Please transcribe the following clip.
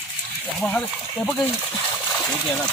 हे बघ, हे बघ. हे गेला.